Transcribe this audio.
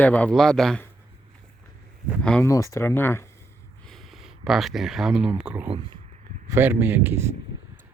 Влада, говно страна, пахне говном кругом. Ферми якісь.